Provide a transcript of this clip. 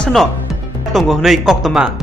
No tongo hwnwi koktwma.